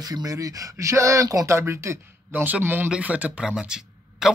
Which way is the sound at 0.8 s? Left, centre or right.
Right.